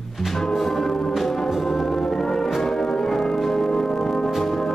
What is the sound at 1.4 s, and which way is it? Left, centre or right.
Brass instrument, centre.